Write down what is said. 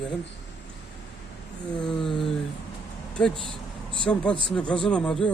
Diyelim. Pek sempatisini kazanamadı.